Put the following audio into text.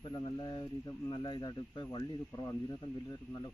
ഇപ്പം നല്ല ഒരു ഇത് നല്ല ഇതായിട്ട് ഇപ്പോൾ വള്ളി ഇത് കുറവാണ്. ഇതിനേക്കാൾ വലിയൊരു നല്ല.